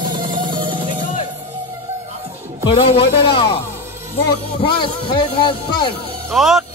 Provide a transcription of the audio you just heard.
Khởi đầu với đây là một press hand handstand. Tốt.